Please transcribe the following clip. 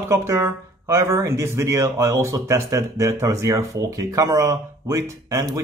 Quadcopter. However, in this video, I also tested the Tarsier 4K camera with and